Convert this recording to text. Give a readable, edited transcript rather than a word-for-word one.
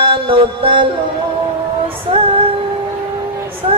นุตตโร สัง